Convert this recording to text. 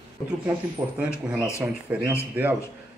Outro ponto importante com relação à diferença delas